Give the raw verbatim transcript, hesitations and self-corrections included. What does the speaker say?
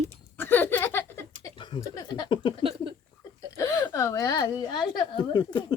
Oh, wala. Ano, ano.